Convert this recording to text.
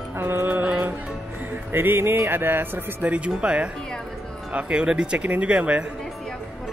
Halo. Jadi ini ada servis dari Jumpa ya? Iya, betul. Oke, udah dicekin juga ya Mbak ya? Udah siap.